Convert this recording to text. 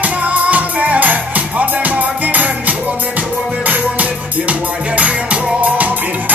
And them argument, show me, show me, show me. The boy that name Robbie.